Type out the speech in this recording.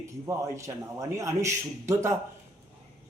गिवा ऑइलच्या नावाने आणि शुद्धता.